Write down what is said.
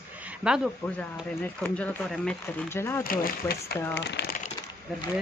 Vado a posare nel congelatore a mettere il gelato e questa verdura.